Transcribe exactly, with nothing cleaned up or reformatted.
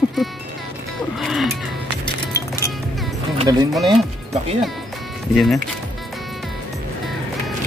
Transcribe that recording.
Dalhin mo na yan. Laki yan. Yan na.